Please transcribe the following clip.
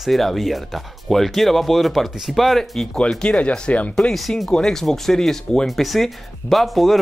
Ser abierta. Cualquiera va a poder participar y cualquiera, ya sea en Play 5, en Xbox Series o en PC, va a poder